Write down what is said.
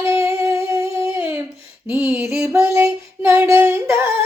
நீலிமலை நடந்த.